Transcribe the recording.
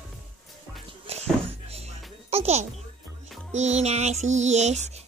Okay. When I see this.